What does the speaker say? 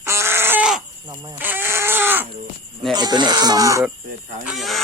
นำไหม ไม่รู้ เนี่ยไอตัวเนี้ยสนอมรถ เศษขาวไม่มีอะไร